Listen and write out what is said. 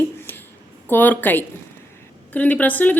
కోర్కై. క్రింది ప్రశ్నలకు.